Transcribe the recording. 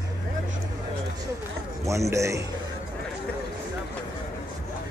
One day.